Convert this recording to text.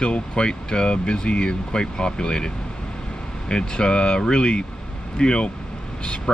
Still quite busy and quite populated. It's really, you know,